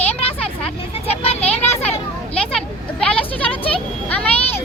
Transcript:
ఏం రాశారు సార్? చెప్పండి, ఏం రాశారు? Lesson biology teacher వచ్చి అమ్మాయి.